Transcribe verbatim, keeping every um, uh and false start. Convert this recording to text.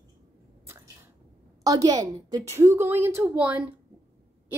Again, the two going into one.